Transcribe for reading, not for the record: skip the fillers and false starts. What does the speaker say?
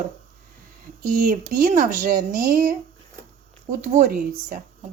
І піна вже не утворюється.